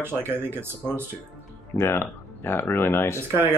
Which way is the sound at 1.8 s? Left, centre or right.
Left.